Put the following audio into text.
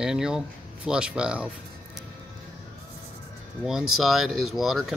Manual flush valve. One side is water connected.